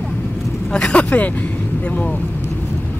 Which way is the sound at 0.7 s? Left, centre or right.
Centre.